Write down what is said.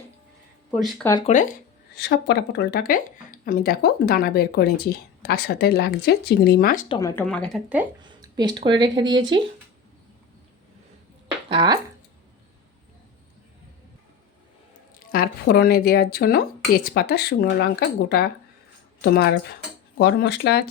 পরিষ্কার করে সব কটা পটলটাকে আমি দেখো দানা বের করে নিয়েছি। তার সাথে লাগছে চিংড়ি মাছ, টমেটো আগে থাকতে পেস্ট করে রেখে দিয়েছি। আর আর ফোড়নে দেওয়ার জন্য তেজপাতা, শুকনো লঙ্কা, গোটা তোমার গরম মশলা।